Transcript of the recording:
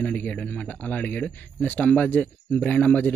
అడిగాడు అనమాట, అలా అడిగాడు. Next brand ambassador.